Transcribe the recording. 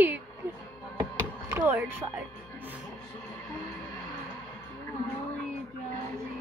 Lord, fine. Holly jolly.